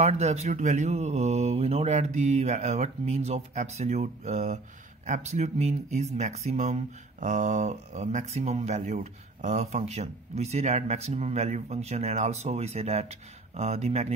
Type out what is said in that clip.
The absolute value, we know that the what means of absolute mean is maximum valued function. We say that maximum value function, and also we say that the